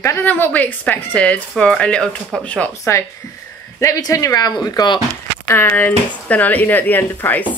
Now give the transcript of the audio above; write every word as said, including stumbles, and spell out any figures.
Better than what we expected for a little top-up shop. So let me turn you around what we've got, and then I'll let you know at the end the price.